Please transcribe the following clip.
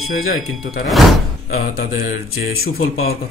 হয়ে যায়, কিন্তু তারা তাদের যে সুফল পাওয়ার কথা।